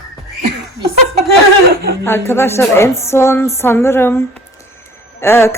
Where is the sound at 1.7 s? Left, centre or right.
Right.